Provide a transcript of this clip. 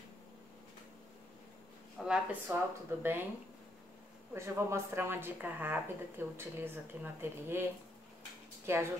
Olá pessoal, tudo bem? Hoje eu vou mostrar uma dica rápida que eu utilizo aqui no ateliê, que ajuda